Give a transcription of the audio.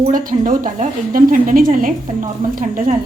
थोडं थंड होत आलं, एकदम थंड नाही झालं आहे पण नॉर्मल थंड झालं.